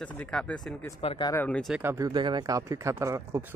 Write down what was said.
दिखाते हैं सीन किस प्रकार है। और नीचे का व्यू देख रहे हैं काफ़ी खतरनाक खूबसूरत।